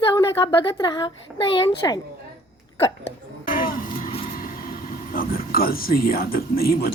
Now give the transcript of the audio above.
जाऊ नका, बघत राहा नयन शाईन. कट. अगर कल से ये आदत नहीं बदली।